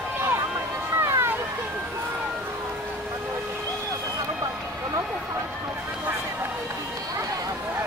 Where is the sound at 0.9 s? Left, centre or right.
Right.